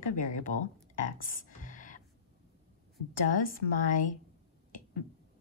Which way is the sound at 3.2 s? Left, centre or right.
Left.